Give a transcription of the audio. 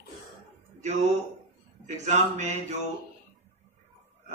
जो एग्जाम में जो।